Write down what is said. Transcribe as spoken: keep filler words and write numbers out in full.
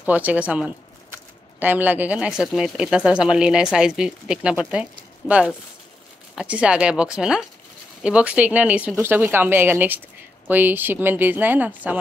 पहुँचेगा सामान, टाइम लगेगा ना एक साथ में इतना सारा सामान लेना है, साइज़ भी देखना पड़ता है। बस अच्छे से आ गया बॉक्स में ना। ये बॉक्स फेंकना नहीं, इसमें दूसरा कोई काम भी आएगा, नेक्स्ट कोई शिपमेंट भेजना है ना सामान।